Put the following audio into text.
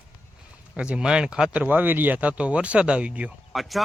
હજી માયણ ખાતર વાવી રહ્યા તા તો વરસાદ આવી ગયો.